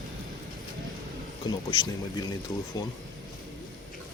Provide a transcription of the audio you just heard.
Кнопочний мобільний телефон.